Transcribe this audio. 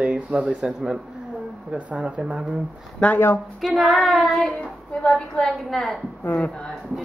Lovely sentiment. I'm gonna sign off in my room. Night, y'all. Good night. We love you, Glenn. Good night. Good night.